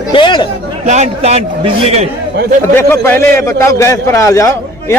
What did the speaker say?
पेड़, प्लांट बिजली के। देखो पहले ये बताओ, गैस पर आ जाओ।